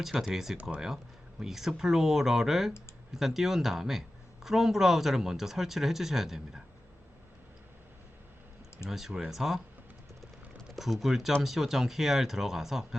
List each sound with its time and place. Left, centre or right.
0.0 s speech: centre
0.5 s speech: right
1.4 s speech: centre
8.9 s speech: centre
10.8 s speech: centre